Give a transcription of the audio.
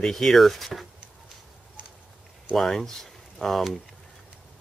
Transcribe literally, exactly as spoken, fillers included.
The heater lines. Um,